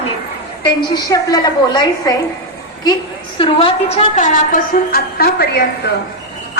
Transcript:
त्यांच्याशी आपल्याला बोलायचंय की सुरुवातीच्या काळापासून आतापर्यंत.